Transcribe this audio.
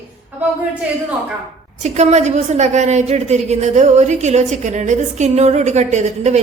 അപ്പൊ നമുക്ക് ചെയ്ത് നോക്കാം. ചിക്കൻ മജ്ബൂസ് ഉണ്ടാക്കാനായിട്ട് എടുത്തിരിക്കുന്നത് 1 കിലോ ചിക്കൻ ഉണ്ട്. ഇത് സ്കിന്നോടുകൂടി കട്ട് ചെയ്തിട്ടുണ്ട്.